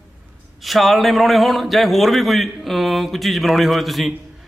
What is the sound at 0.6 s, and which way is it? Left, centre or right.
A man's voice, centre.